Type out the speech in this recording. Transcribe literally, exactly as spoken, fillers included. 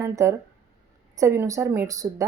नंतर चवीनुसार मीठसुद्धा.